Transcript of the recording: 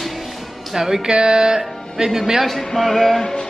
Nou, ik weet niet hoe het met jou zit, maar...